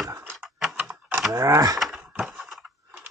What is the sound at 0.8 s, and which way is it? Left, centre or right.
Typewriter, right.